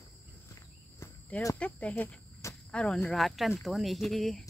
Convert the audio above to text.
Te reuh te te hi a rawn rah tan tawh a nih hi.